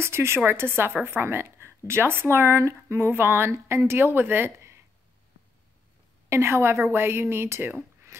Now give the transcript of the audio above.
Is too short to suffer from it. Just learn, move on, and deal with it in however way you need to.